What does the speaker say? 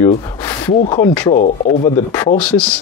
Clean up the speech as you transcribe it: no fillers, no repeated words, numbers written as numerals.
You full control over the process.